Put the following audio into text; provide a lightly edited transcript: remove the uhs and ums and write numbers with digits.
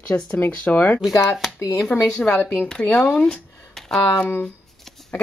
just to make sure. We got the information about it being pre-owned. I